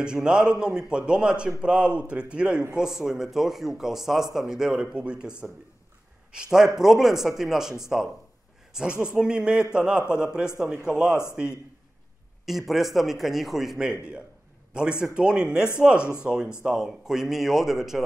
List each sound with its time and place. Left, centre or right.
0.0 s a man's voice: centre
9.0 s speech: centre
12.4 s a man's voice: centre
16.0 s speech: left
16.6 s a man's voice: centre